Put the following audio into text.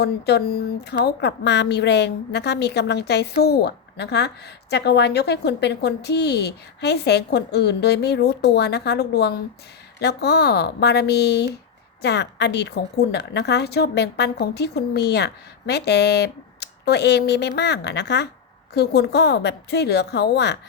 จนเขากลับมามีแรงนะคะ มีกำลังใจสู้นะคะจักรวาลยกให้คุณเป็นคนที่ให้แสงคนอื่นโดยไม่รู้ตัวนะคะ ลูกดวง แล้วก็บารมีจากอดีตของคุณนะคะ ชอบแบ่งปันของที่คุณมีแม้แต่ ตัวเองมีไม่มากนะคะ คือคุณก็แบบช่วยเหลือเขา